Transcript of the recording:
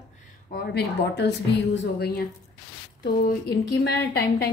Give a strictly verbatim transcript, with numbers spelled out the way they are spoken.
और मेरी बॉटल्स भी यूज़ हो गई हैं। तो इनकी मैं टाइम टाइम।